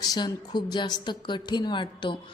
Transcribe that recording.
क्षण खूप जास्त कठीण वाटतो.